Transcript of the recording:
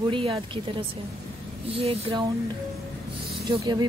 बूढ़ी याद की तरह से। ये ग्राउंड जो कि अभी।